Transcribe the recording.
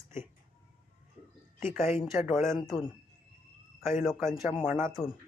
असते. ती काहींच्या डोळ्यांतून, काही लोकांच्या मनातून.